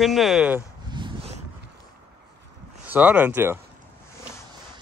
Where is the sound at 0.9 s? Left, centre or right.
Centre.